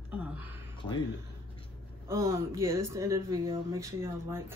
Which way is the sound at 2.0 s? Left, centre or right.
Centre.